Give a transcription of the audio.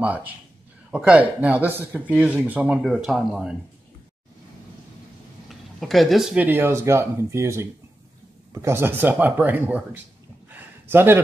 Much. Okay, now this is confusing, so I'm going to do a timeline. Okay, this video has gotten confusing because that's how my brain works. So I did a